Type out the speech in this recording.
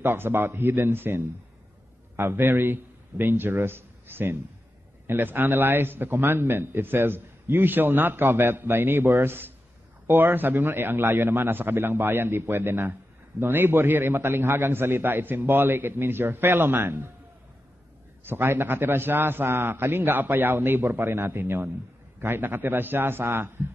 Talks about hidden sin, a very dangerous sin. And let's analyze the commandment. It says, "You shall not covet thy neighbor's," or sabi mo, eh, ang layo naman, nasa kabilang bayan, di pwede na. The neighbor here ay matalinghagang salita, it's symbolic, it means your fellow man. So kahit nakatira siya sa Kalinga, Apayao, neighbor pa rin natin yon. Kahit nakatira siya sa